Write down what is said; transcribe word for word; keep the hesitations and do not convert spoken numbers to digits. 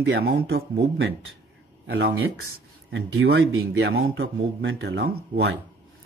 The amount of movement along x and dy being the amount of movement along y.